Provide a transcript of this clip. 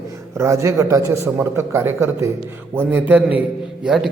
राजे गटाचे समर्थक कार्यकर्ते व नेत्यांनी या.